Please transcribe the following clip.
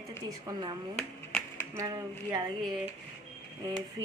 అయితే తీసుకున్నాము మనం. అలాగే.